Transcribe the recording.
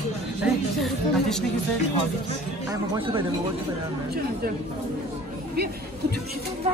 بعدش نگه حالی. ای موبایل تو بده، موبایل تو بده. بیا.